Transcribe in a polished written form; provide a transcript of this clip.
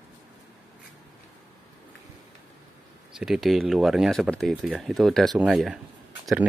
Jadi di luarnya seperti itu ya. Itu udah sungai ya, jernih.